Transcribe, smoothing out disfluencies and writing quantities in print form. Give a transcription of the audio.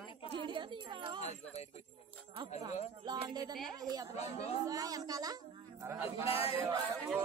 వెనకాల.